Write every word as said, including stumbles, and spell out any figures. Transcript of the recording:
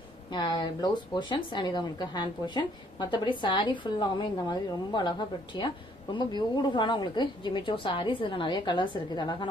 Blouse portions and இது உங்களுக்கு hand portion. மற்றபடி சாரீ ஃபுல்லாவுமே இந்த மாதிரி ரொம்ப அழகா பிரிட்டியா ரொம்ப பியூட்டிஃபுல்லான உங்களுக்கு ஜிமிச்சோ சாரீஸ். இதுல நிறைய கலர்ஸ் இருக்குது. அழகான.